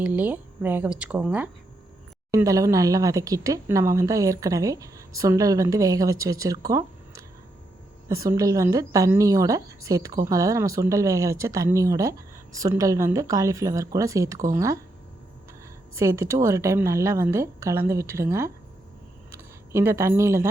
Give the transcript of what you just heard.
தண்ணியிலேயே வேக வச்சுக்கோங்க. இந்த அளவு நல்லா வதக்கிட்டு நம்ம வந்து ஏற்கனவே சுண்டல் வந்து வேக வச்சு வச்சுருக்கோம். இந்த சுண்டல் வந்து தண்ணியோடு சேர்த்துக்கோங்க. அதாவது நம்ம சுண்டல் வேக வச்ச தண்ணியோட சுண்டல் வந்து காலிஃப்ளவர் கூட சேர்த்துக்கோங்க. சேர்த்துட்டு ஒரு டைம் நல்லா வந்து கலந்து விட்டுடுங்க. இந்த தண்ணியில் தான்.